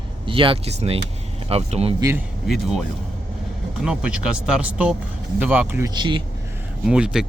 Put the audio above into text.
Якісний автомобіль від Volvo. Кнопочка старт-стоп, два ключі, мульти.